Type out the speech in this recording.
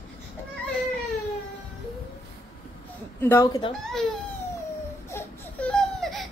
দাও ওকে দাও।